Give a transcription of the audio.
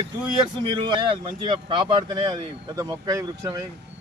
2 years మీరు అది మంచిగా కాపాడితేనే అది పెద్ద మొక్క వృక్షమై.